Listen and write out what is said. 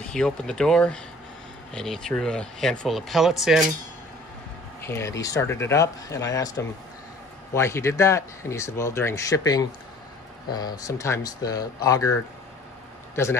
He opened the door and he threw a handful of pellets in and he started it up. And I asked him why he did that. And he said, well, during shipping, sometimes the auger doesn't